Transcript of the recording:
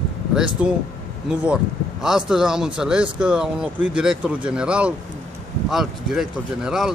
Restul nu vor. Astăzi am înțeles că au înlocuit directorul general, alt director general.